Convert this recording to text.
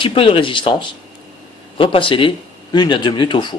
Petit peu de résistance, repassez-les 1 à 2 minutes au four.